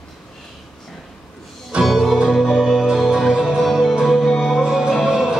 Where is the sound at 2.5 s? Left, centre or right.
Centre.